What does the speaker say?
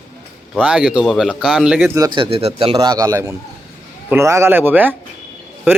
राग येतो बाब्याला, कान लगेच लक्षात येतात त्याला राग आलाय म्हणून. तुला राग आलाय बाब्या?